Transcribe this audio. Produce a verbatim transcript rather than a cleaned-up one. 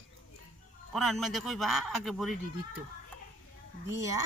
কড়ার মধ্যে কইবা আগে বড়ি দি দিত দিয়া।